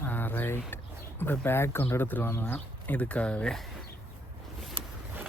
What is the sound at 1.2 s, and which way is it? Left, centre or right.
Speech, centre.